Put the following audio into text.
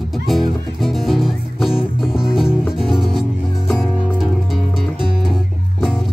(no speech)